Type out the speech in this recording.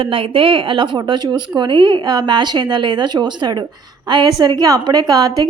అయితే అలా ఫోటో చూసుకొని మ్యాచ్ అయిందా లేదా చూస్తాడు. అయ్యేసరికి అప్పుడే కార్తీక్.